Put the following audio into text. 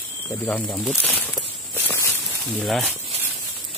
Kita di lahan gambut. Inilah.